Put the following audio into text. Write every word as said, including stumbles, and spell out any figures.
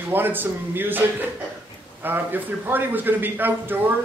You wanted some music. Uh, if your party was gonna be outdoors,